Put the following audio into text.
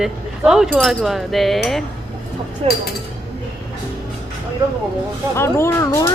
어우, 좋아, 좋아요. 네. 잡채 너무. 이런 거 먹을까? 아, 롤.